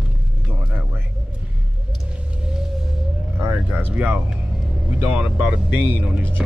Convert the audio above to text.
We going that way. All right, guys, we out. We doing about a bean on this joint.